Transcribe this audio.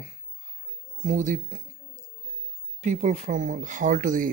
move the people from hall to the